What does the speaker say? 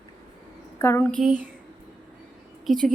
কারণ কি কিছু।